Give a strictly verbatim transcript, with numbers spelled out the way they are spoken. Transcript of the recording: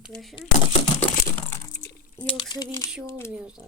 Arkadaşlar. Yoksa bir işi olmuyor zaten.